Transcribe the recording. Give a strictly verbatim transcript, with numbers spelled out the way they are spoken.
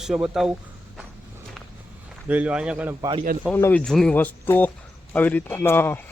બતાવું. જોઈ લો, અહીંયા કણે પાડિયા અવનવી જૂની વસ્તુઓ આવી રીતના.